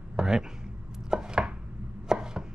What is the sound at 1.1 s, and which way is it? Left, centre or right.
Chopping, centre.